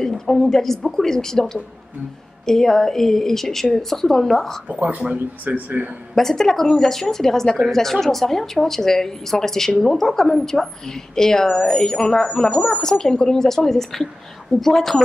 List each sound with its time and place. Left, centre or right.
0.3 s a woman's voice: centre
4.6 s speech: right
6.1 s a woman's voice: centre